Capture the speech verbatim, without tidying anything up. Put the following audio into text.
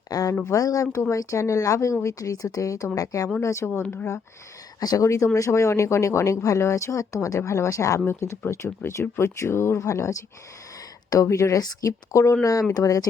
And welcome to my channel Loving with ঋতুতে। তোমরা কেমন আছো বন্ধুরা? আশা করি তোমরা সবাই অনেক অনেক অনেক ভালো আছো, আর তোমাদের ভালোবাসায় আমিও কিন্তু প্রচুর প্রচুর প্রচুর ভালো আছি। তো ভিডিওটা স্কিপ করো না, আমি তোমাদের কাছে।